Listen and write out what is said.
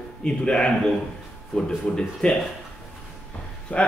into the angle for the 10. So